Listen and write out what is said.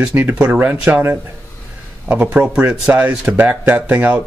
Just need to put a wrench on it of appropriate size to back that thing out.